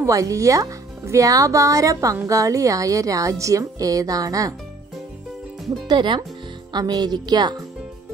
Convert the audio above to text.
വലിയ വ്യാപാര പങ്കാളിയായ രാജ്യം ഏതാണ്? ഉത്തരം അമേരിക്ക.